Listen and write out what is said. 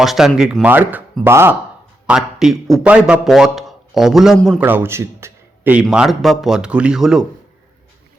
অষ্টাঙ্গিক মার্গ বা আটটি উপায় বা পথ অবলম্বন করা উচিত। এই মার্গ বা পথগুলি হল।